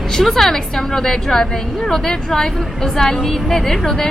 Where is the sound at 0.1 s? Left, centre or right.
Centre.